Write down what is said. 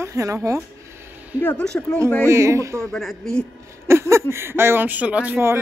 هنا اهو. دول شكلهم باين هم بتوع بني ادمين. أيوه مش الأطفال.